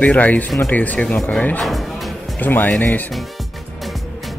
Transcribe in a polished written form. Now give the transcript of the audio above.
ഈ റൈസ് ഒന്ന് ടേസ്റ്റ് ചെയ്ത് നോക്കാം ഗൈസ്. കുറച്ച് മയനൈസും.